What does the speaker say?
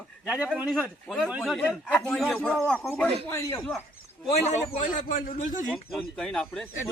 જાજે પોણી શોધ, પોણી શોધ. આ પોણી લેવું, પોણી લેવું. પોણી લાવ, પોણી લાવ, પોણી ડોલ તો જી. આમ કહીને આપણે.